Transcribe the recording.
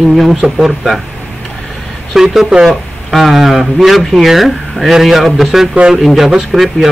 Inyong suporta. So ito po, we have here area of the circle in JavaScript. We